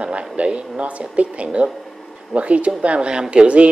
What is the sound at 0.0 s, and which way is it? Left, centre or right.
Speech, right.